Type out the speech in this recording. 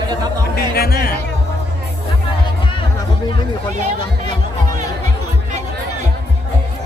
มันดึงกันน่ะ ขนาดคนไม่มีคนยังอ่อนเลย